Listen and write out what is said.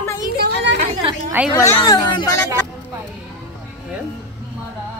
Ay, wala na.